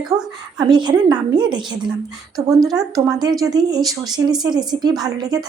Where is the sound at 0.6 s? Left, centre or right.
Centre.